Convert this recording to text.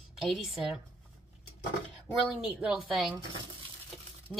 80 cents. Really neat little thing.